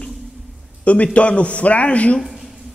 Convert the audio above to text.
Eu me torno frágil.